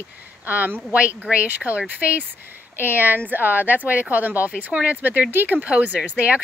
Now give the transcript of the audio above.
white grayish colored face, and that's why they call them baldface hornets. But they're decomposers. They